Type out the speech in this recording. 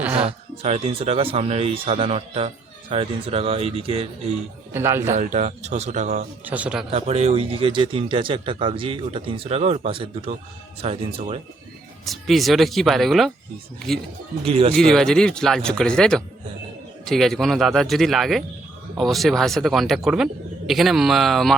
হ্যাঁ। 350 টাকা। সামনের এই সাদা নটটা 350 টাকা। এইদিকে এই লালটা। লালটা 600 টাকা। 600 টাকা। তারপরে ওইদিকে যে তিনটে আছে, একটা কাগজি, ওটা 300 টাকা, ওর পাশের দুটো 350 করে। পিস। ওটা কী পারে এগুলো? পিস। গিরিবাজ। গিরিবাজেরই লাল চোখ করেছে, তাই তো? হ্যাঁ। ঠিক আছে, কোনো দাদার যদি লাগে অবশ্যই ভাইয়ের সাথে কন্ট্যাক্ট করবেন। এখানে।